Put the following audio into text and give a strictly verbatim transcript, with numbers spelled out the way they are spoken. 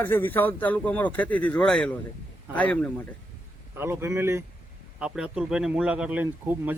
છે. વિસાવદર તાલુકો અમારો ખેતીથી જોડાયેલો છે કાયમને માટે. હાલો ફેમિલી, આપણે અતુલભાઈની મુલાકાત લઈને ખૂબ મજા.